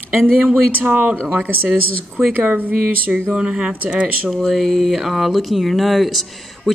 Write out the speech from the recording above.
And then we talked, like I said, this is a quick overview, so you're going to have to actually look in your notes. We